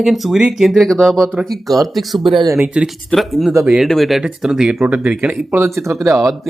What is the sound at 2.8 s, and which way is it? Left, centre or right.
Speech, centre.